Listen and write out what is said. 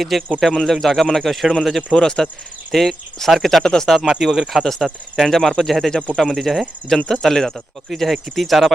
जे कोट्यामधल्या जागा म्हणा किंवा शेडमधले जे फ्लोर असतात ते सारखे चाटत असतात, माती वगैरे खात असतात. त्यांच्यामार्फत जे आहे त्याच्या पोटामध्ये जे आहे जंत चालले जातात. बकरी जे आहे किती चारा.